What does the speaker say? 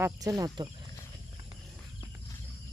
পাচ্ছে না তো।